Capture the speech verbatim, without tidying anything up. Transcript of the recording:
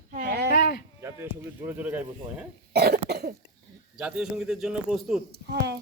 হ্যাঁ। জাতীয় সঙ্গীত জোরে জোরে গাইবো সবাই। হ্যাঁ, জাতীয় সঙ্গীতের জন্য প্রস্তুত? হ্যাঁ।